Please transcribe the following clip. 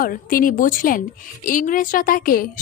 তিনি বুঝলেন ইংরেজরা তাকে।